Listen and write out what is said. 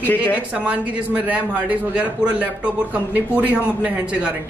एक एक सामान की, जिसमें RAM, hard disk वगैरह पूरा लैपटॉप और कंपनी पूरी हम अपने हैंड से गारंटी।